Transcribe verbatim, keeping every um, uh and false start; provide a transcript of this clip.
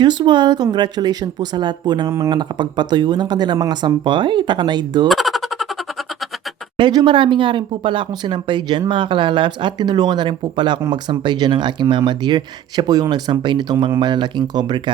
Usual, congratulations po sa lahat po ng mga nakapagpatuyo ng kanilang mga sampay. Takanay do. Medyo marami nga rin po pala akong sinampay dyan, mga kalalabs, at tinulungan na rin po pala akong magsampay dyan ng aking mama dear. Siya po yung nagsampay nitong mga malalaking cover.